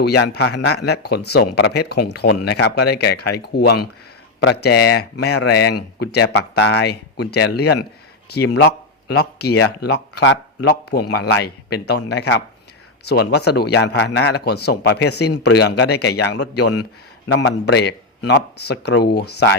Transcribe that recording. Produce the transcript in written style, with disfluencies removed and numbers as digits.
ยานพาหนะและขนส่งประเภทคงทนนะครับ ก็ได้แก่ไขควง ประแจ แม่แรง กุญแจปักตาย กุญแจเลื่อน คีมล็อก ล็อกเกียร์ ล็อกคลัตช์ล็อกพวงมาลัย เป็นต้นนะครับ ส่วนวัสดุยานพาหนะและขนส่งประเภทสิ้นเปลืองก็ได้แก่ยางรถยนต์ น้ำมันเบรก น็อต สกรู สาย